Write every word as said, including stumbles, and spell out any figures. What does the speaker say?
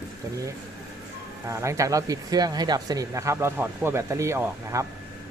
ตัวนี้ หลังจากเราปิดเครื่องให้ดับสนิทนะครับ เราถอดขั้วแบตเตอรี่ออกนะครับ